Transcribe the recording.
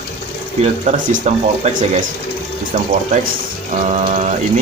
Filter sistem vortex ya guys. Sistem vortex ini.